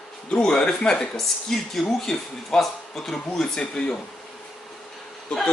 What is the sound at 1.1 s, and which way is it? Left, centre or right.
Speech, centre.